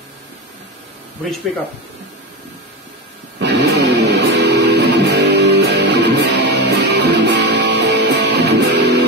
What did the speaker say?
Bridge pickup.